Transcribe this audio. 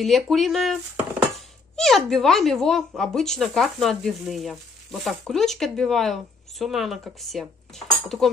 Филе куриное. И отбиваем его обычно как на отбивные. Вот так в кулечке отбиваю. Все, наверное, как все. Вот такой.